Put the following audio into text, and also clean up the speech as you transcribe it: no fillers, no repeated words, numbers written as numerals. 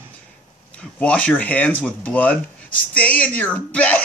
Wash your hands with blood. Stay in your bed.